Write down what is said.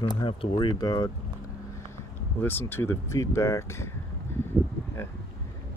Don't have to worry about listen to the feedback.